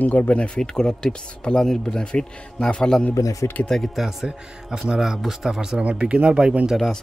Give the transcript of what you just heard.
Benefit, ঘরর tips ফালানির benefit, না ফালানির benefit কিতা কিতা আছে, আপনারা বুঝতা পারছইন। আমার বিগিনার ভাই বইন যারা আছইন,